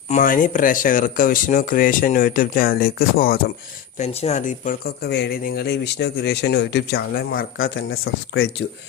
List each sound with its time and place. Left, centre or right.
0.1 s speech: left
3.9 s speech: left